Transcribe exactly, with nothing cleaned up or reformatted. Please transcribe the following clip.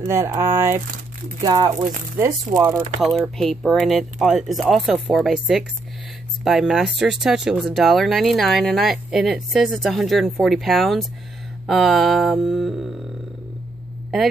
That I got was this watercolor paper, and it is also four by six. It's by Master's Touch. It was a dollar ninety-nine, and I and it says it's a hundred and forty pounds. Um, and I